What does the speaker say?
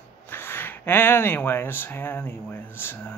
Anyways.